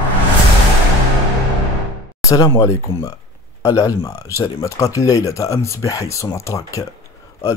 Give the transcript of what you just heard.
السلام عليكم. العلمة، جريمة قتل ليلة أمس بحي سوناطراك.